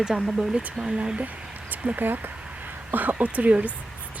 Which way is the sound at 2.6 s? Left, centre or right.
Right.